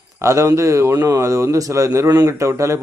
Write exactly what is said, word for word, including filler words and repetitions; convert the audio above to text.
அதை வந்து ஒன்றும் அது வந்து சில நிறுவனங்கள்கிட்ட விட்டாலே.